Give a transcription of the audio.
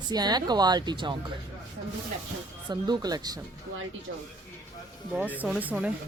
اسیں آئے آ کوالٹی چوک۔ Sandhu collection. Sandhu collection. Quality چوک۔ بہت سوہنے سوہنے۔